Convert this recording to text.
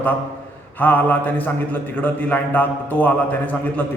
हा आला, त्याने सांगितलं तिकडं ती लाईन टाक, तो आला, त्याने सांगितलं.